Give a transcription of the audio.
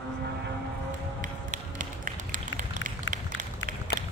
(no speech)